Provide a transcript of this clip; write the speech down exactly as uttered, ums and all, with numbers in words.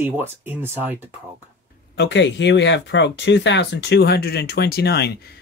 What's inside the prog. Okay, here we have prog two thousand two hundred twenty-nine.